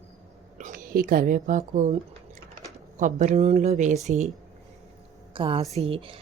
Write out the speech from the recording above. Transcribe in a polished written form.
ఈ కరివేపాకు కొబ్బరి నూనెలో వేసి కాసి.